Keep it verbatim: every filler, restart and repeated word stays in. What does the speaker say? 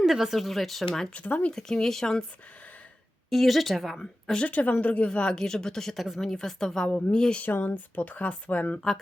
Będę Was już dłużej trzymać. Przed Wami taki miesiąc i życzę Wam, życzę Wam, drogie wagi, żeby to się tak zmanifestowało. Miesiąc pod hasłem.